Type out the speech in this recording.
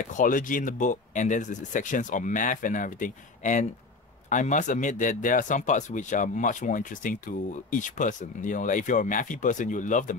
Psychology in the book, and there's sections on math and everything. And I must admit that there are some parts which are much more interesting to each person. You know, like if you're a mathy person, you love the